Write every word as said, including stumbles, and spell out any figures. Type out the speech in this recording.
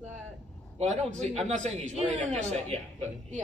That Well, I don't see, I'm not saying he's right, I'm just saying, yeah, but. Yeah.